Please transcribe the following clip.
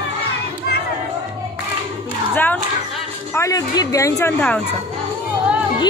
जाउन्, अहिले गीत भ्याइन्छ नि थाहा हुन्छ।